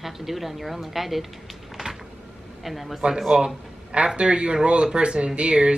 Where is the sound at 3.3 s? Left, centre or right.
Right.